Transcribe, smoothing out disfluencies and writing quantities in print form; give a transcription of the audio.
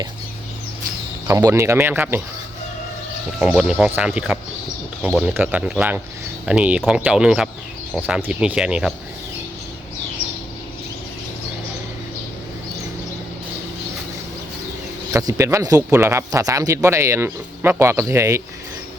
ข้างบนนี่ก็แม่นครับนี่ ข้างบนนี่ของสามทิศครับ ข้างบนนี่ก็กันล่าง อันนี้ของเจ้าหนึ่งครับ ของสามทิศมีแค่นี้ครับ ก็สิเป็นวันศุกร์พุ่นละครับ ถ้าสามทิศบ่ได้เห็นมากกว่าก็สิให้